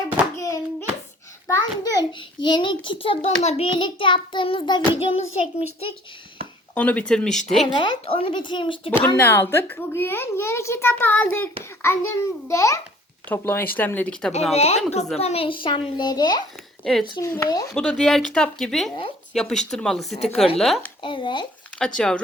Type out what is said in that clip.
Bugün ben dün yeni kitabımı birlikte yaptığımızda videomuzu çekmiştik. Onu bitirmiştik. Evet, onu bitirmiştik. Bugün ne aldık? Bugün yeni kitap aldık. Annem de Toplama işlemleri kitabını aldık, değil mi kızım? Toplama işlemleri. Evet. Şimdi Bu da diğer kitap gibi yapıştırmalı, stickerlı. Evet. Aç yavrum.